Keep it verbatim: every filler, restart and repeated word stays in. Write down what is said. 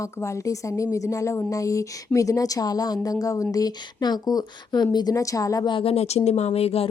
Qualities అన్నీ మిథునలో ఉన్నాయి. మిథున చాలా అందంగా ఉంది. నాకు మిథున చాలా బాగా నచ్చింది మామయ్య గారు.